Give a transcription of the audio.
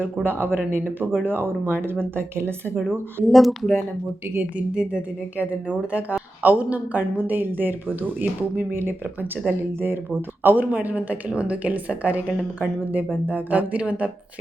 ಕೂಡ ಅವರ ನೆನಪುಗಳು, ಅವರು ಮಾಡಿರುವಂಥ ಕೆಲಸಗಳು ಎಲ್ಲವೂ ಕೂಡ ನಮ್ಮೊಟ್ಟಿಗೆ ದಿನದಿಂದ ದಿನಕ್ಕೆ ಅದನ್ನು ನೋಡಿದಾಗ ಅವ್ರು ನಮ್ಮ ಕಣ್ಮುಂದೆ ಇಲ್ಲದೆ ಇರ್ಬೋದು, ಈ ಭೂಮಿ ಮೇಲೆ ಪ್ರಪಂಚದಲ್ಲಿ ಇಲ್ಲದೆ ಇರ್ಬೋದು. ಅವ್ರು ಮಾಡಿರುವಂಥ ಕೆಲವೊಂದು ಕೆಲಸ ಕಾರ್ಯಗಳು ನಮ್ಮ ಕಣ್ಮುಂದೆ ಬಂದಾಗ ತೆಗ್ದಿರುವಂಥ.